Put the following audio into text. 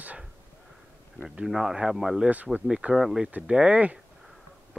And I do not have my list with me currently today.